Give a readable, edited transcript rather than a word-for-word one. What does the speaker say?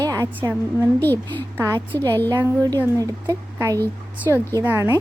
ആ ചമ്മന്തിയും കാച്ചിലും എല്ലാം കൂടി ഒന്നെടുത്ത് കഴിച്ചു നോക്കിയതാണ്.